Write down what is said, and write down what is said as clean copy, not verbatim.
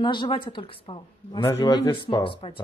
На животе только спал. На животе спал. Спать.